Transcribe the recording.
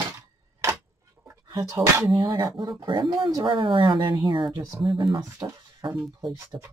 I told you, man, I got little gremlins running around in here, just moving my stuff from place to